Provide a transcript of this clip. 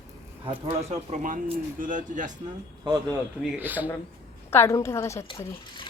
हा थोडासा प्रमाण दुधाचं जास्त ना. हो, तुम्ही एक काम करा ना. काढून ठेवा कशात तरी.